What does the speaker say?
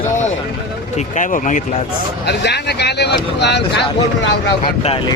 ठीक, काय भाव मागितला आज? अरे जा ना काले मग तू काय बोलू राव राव. आता आले.